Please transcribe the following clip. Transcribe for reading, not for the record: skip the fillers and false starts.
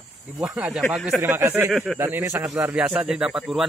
Dibuang aja, bagus, terima kasih. Dan ini sangat luar biasa, jadi dapat buruan.